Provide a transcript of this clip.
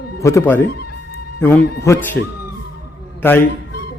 হতে পারে এবং হচ্ছে। তাই।